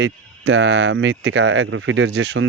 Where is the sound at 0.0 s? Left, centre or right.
Right.